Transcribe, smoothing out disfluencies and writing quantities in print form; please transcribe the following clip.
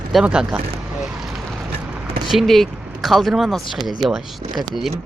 Değil mi kanka? Evet. Şimdi kaldırıma nasıl çıkacağız? Yavaş. Dikkat edelim.